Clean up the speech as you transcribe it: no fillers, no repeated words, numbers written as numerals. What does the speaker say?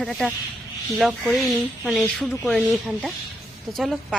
একটা ব্লগ করেই নিই, মানে শুরু করে নিই এখানটা। তো চলো।